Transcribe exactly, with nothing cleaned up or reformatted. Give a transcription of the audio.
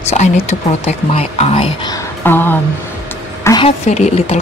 So I need to protect my eye. Um, I have very little.